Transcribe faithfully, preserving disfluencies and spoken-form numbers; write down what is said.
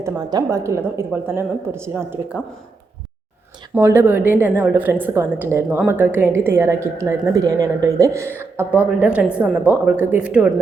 മാറ്റാം. ബാക്കിയുള്ളതും ഇതുപോലെ തന്നെ ഒന്ന് പൊരിച്ച് മാറ്റി വെക്കാം. മോളുടെ ബർത്ത്ഡേന്റെ അന്ന് അവളുടെ ഫ്രണ്ട്സൊക്കെ വന്നിട്ടുണ്ടായിരുന്നു. ആ മക്കൾക്ക് വേണ്ടി തയ്യാറാക്കിയിട്ടുണ്ടായിരുന്ന ബിരിയാണിയാണ് കേട്ടോ ഇത്. അപ്പോൾ അവളുടെ ഫ്രണ്ട്സ് വന്നപ്പോൾ അവൾക്ക് ഗിഫ്റ്റ് കൊടു.